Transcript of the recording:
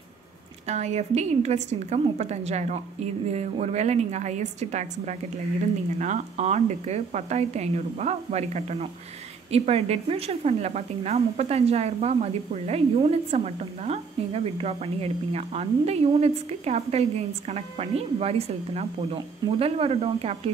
FD interest income 35,000. இது ஒருவேளை நீங்கள் ஹையஸ்ட் டேக்ஸ் ப்ராக்கெட்டில் இருந்தீங்கன்னா ஆண்டுக்கு 10,500 ரூபாய் வரி கட்டணும். இப்போ டெட் மியூச்சுவல் ஃபண்டில் பார்த்தீங்கன்னா 35,000 ரூபாய் மதிப்புள்ள யூனிட்ஸை மட்டும்தான் நீங்கள் வித்ட்ரா பண்ணி எடுப்பீங்க. அந்த யூனிட்ஸ்க்கு capital gains connect பண்ணி வரி செலுத்தினா போதும். முதல் வருடம் கேபிட்டல்